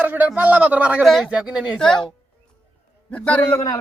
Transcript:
টাকার পাল্লা পাথর ভাড়া করে নিয়েছে, কিনে নিয়েছে। দেখবারি।